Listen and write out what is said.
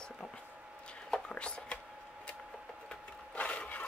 So, of course.